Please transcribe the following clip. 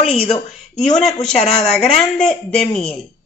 Molido y una cucharada grande de miel.